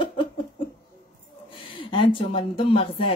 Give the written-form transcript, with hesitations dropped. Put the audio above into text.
ها أنتم المضمه غزاله.